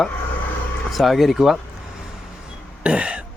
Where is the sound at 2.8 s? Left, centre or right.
Centre.